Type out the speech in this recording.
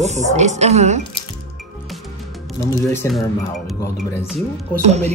Aham. Vamos ver se é normal, igual do Brasil, ou se o americano.